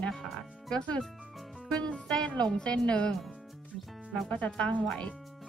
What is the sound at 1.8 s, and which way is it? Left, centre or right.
Speech, left.